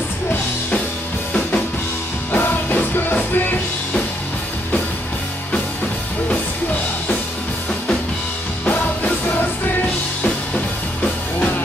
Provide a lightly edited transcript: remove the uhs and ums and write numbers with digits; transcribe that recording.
I'm disgusting. I'm disgusting.